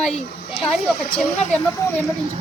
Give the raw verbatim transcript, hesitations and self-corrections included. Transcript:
కానీ ఒక చిన్న విన్నపం విన్నవించు.